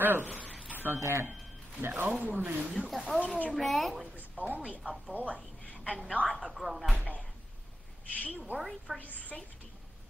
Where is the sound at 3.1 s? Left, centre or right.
Left.